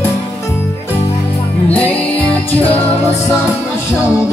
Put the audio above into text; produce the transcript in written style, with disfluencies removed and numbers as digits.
Lay your troubles on my shoulder.